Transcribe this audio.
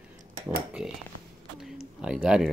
Okay, I got it.